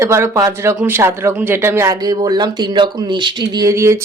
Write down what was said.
পারো 5 রকম 7 রকম, যেটা আমি আগেই বললাম। 3 রকম মিষ্টি দিয়ে দিয়েছি।